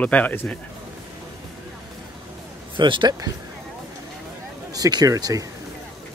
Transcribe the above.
About, isn't it? First step, security.